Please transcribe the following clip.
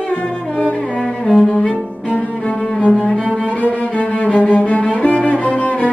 (no speech)